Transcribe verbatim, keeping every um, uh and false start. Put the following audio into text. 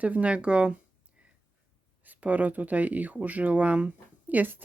Sporo tutaj ich użyłam. Jest.